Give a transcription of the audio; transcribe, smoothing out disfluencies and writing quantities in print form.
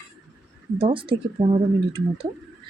10 থেকে 15 মিনিট মতো।